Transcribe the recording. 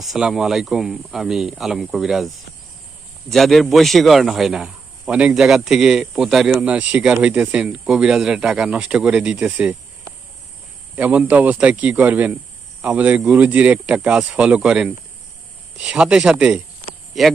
আসসালামু আলাইকুম, আমি আলম কবিরাজ। যাদের বশীকরণ হয় না, অনেক জায়গার থেকে প্রতারণার শিকার হইতেছেন, কবিরাজরা টাকা নষ্ট করে দিতেছে, এমন তো অবস্থায় কি করবেন? আমাদের গুরুজির একটা কাজ ফলো করেন, সাথে সাথে এক